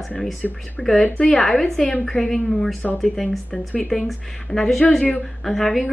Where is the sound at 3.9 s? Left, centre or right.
Centre.